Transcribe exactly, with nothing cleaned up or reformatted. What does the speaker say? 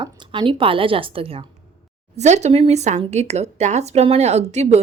आणि पाला जास्त घ्या. जर तुम्ही मी सांगितलं त्याचप्रमाणे अगदी.